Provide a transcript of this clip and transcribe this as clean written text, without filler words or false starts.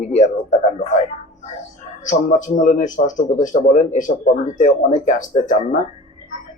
BDR হত্যাকাণ্ড হয়। সংবাদ সম্মেলনে স্বরাষ্ট্র উপদেষ্টা বলেন, এসব কমিটিতে অনেকে আসতে চান না।